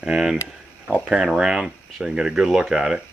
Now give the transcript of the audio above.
And I'll pan around so you can get a good look at it.